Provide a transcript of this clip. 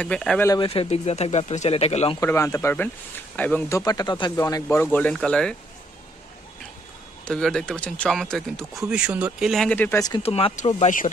থাকবে, available fabrics দেওয়া থাকবে, আপনারা চাইলে এটাকে লং করে বানাতে পারবেন। এবং দোপাট্টাটাও থাকবে অনেক বড় গোল্ডেন কালারের। তো ভিউয়ার দেখতে পাচ্ছেন চমৎকার কিন্তু খুবই সুন্দর। এই লেহেঙ্গাটির প্রাইস কিন্তু মাত্র 2200।